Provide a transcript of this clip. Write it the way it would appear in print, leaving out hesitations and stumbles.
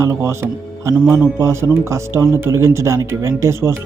కోసం, హనుమాన్ ఉపాసనం కష్టాలను తొలగించడానికి, వెంకటేశ్వర.